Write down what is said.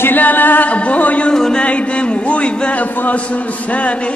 Çilene boyun eğdim, uy vefasız seni.